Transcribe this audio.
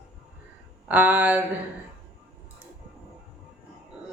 আর।